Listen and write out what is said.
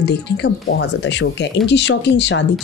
देखने का बहुत ज़्यादा शौक है। इनकी शौकिंग शादी।